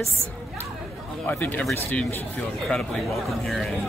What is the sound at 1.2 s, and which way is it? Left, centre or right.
Speech, left.